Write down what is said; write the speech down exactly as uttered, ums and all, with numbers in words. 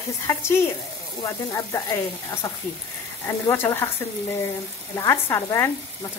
اجهز حاجتي وبعدين ابدا اصفيه. أنا دلوقتي هروح اغسل العدس على بال ما.